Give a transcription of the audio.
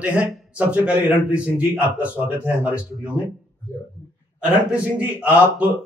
हैं। सबसे पहले रणप्रीत सिंह जी, आपका स्वागत है हमारे स्टूडियो में। रणप्रीत सिंह जी, आप